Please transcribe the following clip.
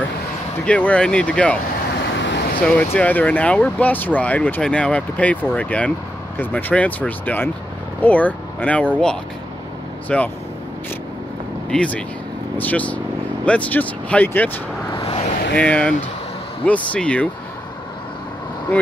To get where I need to go. So it's either an hour bus ride, which I now have to pay for again because my transfer's done, or an hour walk. So easy. Let's just hike it, and we'll see you.